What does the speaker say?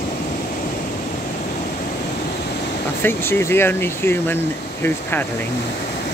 I think she's the only human who's paddling.